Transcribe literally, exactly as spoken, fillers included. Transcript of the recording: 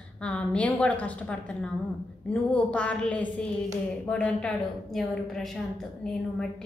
మేము కూడా కష్టపడుతున్నాము, నువ్వు పారలేసి ఇది వాడు అంటాడు ఎవరు ప్రశాంత్, నేను మట్టి.